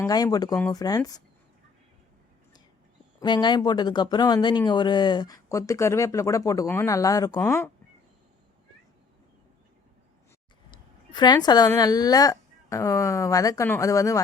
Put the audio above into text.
வெங்காயம் போட்டுக்கோங்க ஃப்ரெண்ட்ஸ். வெங்காயம் போட்டதுக்கப்புறம் வந்து நீங்கள் ஒரு கொத்து கருவேப்பிலை கூட போட்டுக்கோங்க, நல்லாயிருக்கும் ஃப்ரெண்ட்ஸ். அதை வந்து நல்லா வதக்கணும். அது வந்து.